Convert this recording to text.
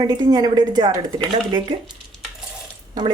വേണ്ടിയിട്ട് ഞാനിവിടെ ഒരു ജാർ എടുത്തിട്ടുണ്ട്. അതിലേക്ക് നമ്മൾ